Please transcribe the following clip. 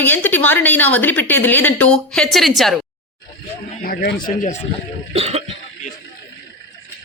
ఎంతటి వారినైనా వదిలిపెట్టేది లేదంటూ హెచ్చరించారు. నాకేమైనా సెండ్ చేస్తారా?